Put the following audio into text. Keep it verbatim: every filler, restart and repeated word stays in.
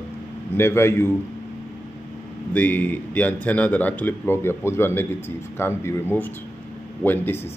Never you, the, the antenna that actually plug their positive and negative can be removed when this is.